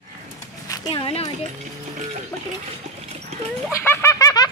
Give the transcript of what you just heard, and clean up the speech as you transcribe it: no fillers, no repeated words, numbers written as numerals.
यहाँ ना। बकरी।